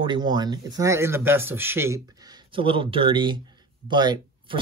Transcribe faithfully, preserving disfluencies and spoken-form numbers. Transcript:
forty-one. It's not in the best of shape. It's a little dirty, but for